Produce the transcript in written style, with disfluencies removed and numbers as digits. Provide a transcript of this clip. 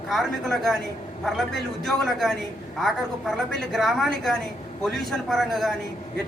కార్మికులకు కానీ, పర్లపల్లి ఉద్యోగులకు కానీ, ఆఖరుకు పర్లపల్లి గ్రామానికి కానీ పొల్యూషన్ పరంగా కానీ.